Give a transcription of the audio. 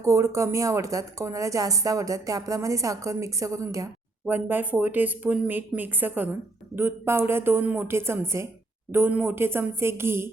गोड कमी आवडतात, कोणाला जास्त आवडतात, त्याप्रमाणे साखर मिक्स करून घ्या. 1/4 टीस्पून मीठ मिक्स करून दूध पावडर 2 मोठे चमचे, 2 मोठे चमचे घी.